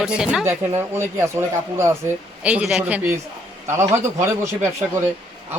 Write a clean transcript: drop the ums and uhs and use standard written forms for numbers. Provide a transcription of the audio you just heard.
করছে না? দেখে না, অনেকে আছে, অনেক আপুরা আছে, এই যে দেখেন। পিস, তারা হয়তো ঘরে বসে ব্যবসা করে।